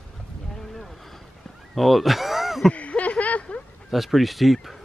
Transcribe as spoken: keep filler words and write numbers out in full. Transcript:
Yeah, I don't know. Oh, that's pretty steep.